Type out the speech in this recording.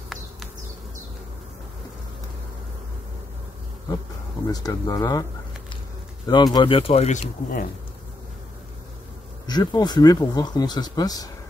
Hop, on met ce cadenas là. Et là, on devrait bientôt arriver sous le couvert. Je vais pas enfumer pour voir comment ça se passe.